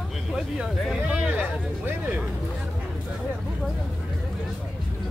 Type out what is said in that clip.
Yeah, winner.